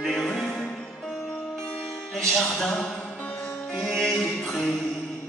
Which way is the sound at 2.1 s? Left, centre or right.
Centre.